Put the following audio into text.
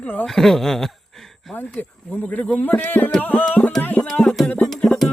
మంచి గుమ్మడి గుమ్మడి. నాయనా.